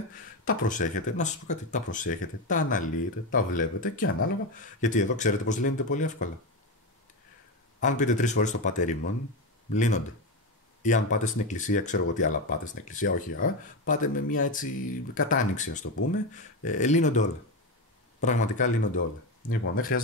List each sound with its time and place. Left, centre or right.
0.5 s speech: left
7.8 s speech: left